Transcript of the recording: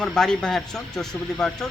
আমার বাড়ি বাহারচর, চরসুবুদ্ধি বাহারচর।